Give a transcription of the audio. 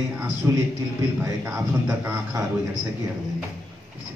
आँसुले टिलपिल भएका आफन्तका आँखाहरू हेर्छ कि हेर्दैन?